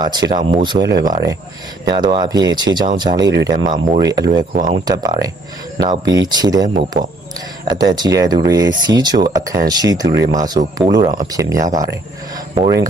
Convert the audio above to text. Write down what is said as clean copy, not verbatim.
ခြေထောက်မှိုစွဲလွယ်ပါတယ်။များသောအားဖြင့်ခြေချောင်းကြားလေးတွေထဲမှာမှိုတွေအလွယ်ကူအောင်တက်ပါတယ်။နောက်ပြီးခြေသည်းမှိုပေါ့။အသက်ကြီးတဲ့သူတွေဆီးချိုအခံရှိသူတွေမှာဆိုပိုလို့တောင်အဖြစ်များပါတယ်။မိုရင်